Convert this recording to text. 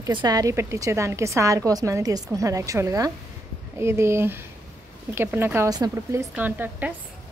శారీ పెట్టించేదానికి శారీ కోసం అని తీసుకుంటున్నారు యాక్చువల్గా. ఇది మీకు ఎప్పుడైనా కావాల్సినప్పుడు please contact us.